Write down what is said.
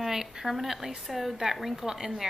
I permanently sewed that wrinkle in there.